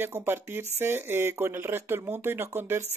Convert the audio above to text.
Compartirse con el resto del mundo y no esconderse.